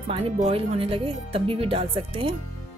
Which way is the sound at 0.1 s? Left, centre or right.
Centre.